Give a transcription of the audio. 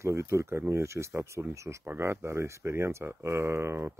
Lovituri care nu necesită absolut niciun șpagat, dar experiența.